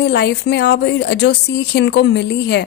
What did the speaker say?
Life में अब जो सीख इनको मिली है।